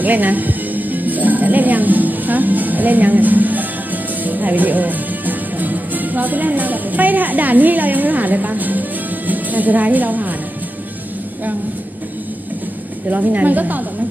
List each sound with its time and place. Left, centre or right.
0.0 s a woman's voice: right
13.1 s a woman's voice: right